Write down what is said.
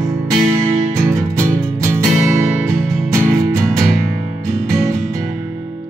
(no speech)